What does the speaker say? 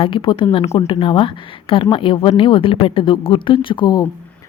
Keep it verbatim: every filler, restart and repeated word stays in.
ఆగిపోతుంది అనుకుంటున్నావా? కర్మ ఎవరిని వదిలిపెట్టదు, గుర్తుంచుకో.